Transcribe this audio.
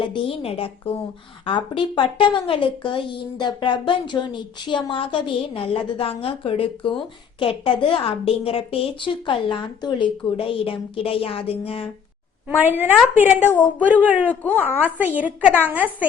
நல்லதே நடக்கும். அப்படிப்பட்டவங்களுக்கு இந்த பிரபஞ்சம் நிச்சயமாகவே நல்லது தாங்க கொடுக்கும். கெட்டது அப்படிங்கிற பேச்சுக்கெல்லாம் துளி கூட இடம் கிடையாதுங்க. மனிதனா பிறந்த ஒவ்வொருவருக்கும் ஆசை இருக்கதாங்க.